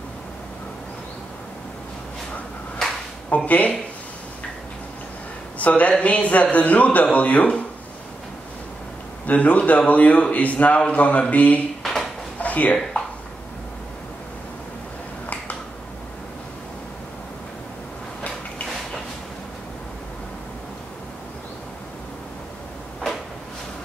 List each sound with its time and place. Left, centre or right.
3.3 s speech: left
5.6 s a man's voice: left
9.2 s a man's voice: left
11.8 s drawer open or close: centre
12.4 s a sound: left